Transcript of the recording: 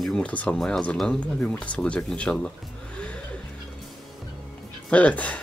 Yumurta salmaya hazırlanın. Yumurta salacak inşallah. Evet.